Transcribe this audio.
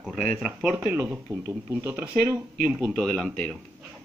Correa de transporte en los dos puntos, un punto trasero y un punto delantero.